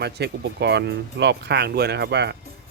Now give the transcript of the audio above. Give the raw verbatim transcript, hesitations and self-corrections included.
มาเช็คอุปกรณ์รอบข้างด้วยนะครับว่า